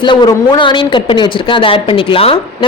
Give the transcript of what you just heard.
இதில் ஒரு 3 onion cut பண்ணி வச்சிருக்கேன், அதை ஆட் பண்ணிக்கலாம்.